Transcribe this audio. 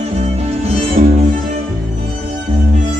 (no speech)